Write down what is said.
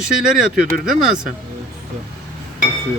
Şeyler yatıyordur değil mi Hasan? Evet usta. Bu suyu.